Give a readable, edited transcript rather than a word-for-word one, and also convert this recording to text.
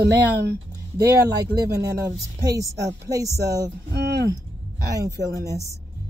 Now they're like living in a place of, I ain't feeling this.